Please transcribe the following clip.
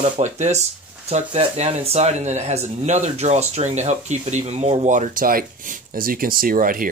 Up like this, tuck that down inside, and then it has another drawstring to help keep it even more watertight, as you can see right here.